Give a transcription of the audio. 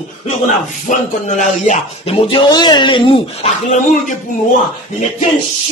Yo konn ap vann kò n nan lari a. Men Bondye rele nou ak lanmou l gen pou nou an, li mete n.